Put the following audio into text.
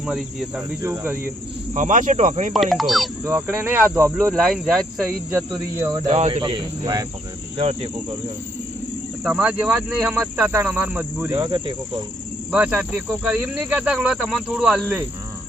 મરી જઈએ તાર બીજું શું કરીએ? હમાશે ટોકણી પણ કહું. ઢોકણે નહીં, આ ધોબલો લાઈન જાય જ છે, ઈ જ જતો રહીએ હવે direct પકડી લઈએ. વાયર પકડી. જરા ટેકો કરું હેડો. તમારા જેવા જ નહીં સમજતા તાણ અમાર મજબૂરી. જરા કે ટેકો કરું. બસ આ ટેકો કરી એમ નહીં કહેતા કે લો તમને થોડું હાલ લે.